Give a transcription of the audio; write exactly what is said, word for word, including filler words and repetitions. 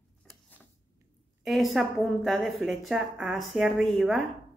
Esa punta de flecha hacia arriba.